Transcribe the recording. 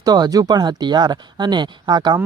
તો હજુ પણ હતી યાર. અને આ કામ.